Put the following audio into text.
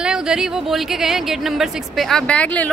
उधर ही वो बोल के गए हैं गेट नंबर 6 पे। आप बैग ले लो।